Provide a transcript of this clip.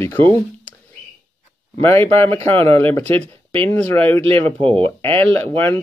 Cool. Made by Meccano Limited, Binns Road, Liverpool, L1.